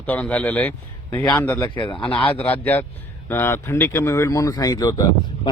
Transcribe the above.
वातावरण झालेलं आहे. हे अंदाज लक्षात घ्या. आणि आज राज्यात थंडी कमी होईल म्हणून सांगितलं होतं, पण.